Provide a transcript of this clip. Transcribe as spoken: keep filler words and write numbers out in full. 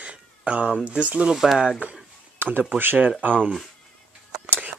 Um, this little bag, the pochette, um,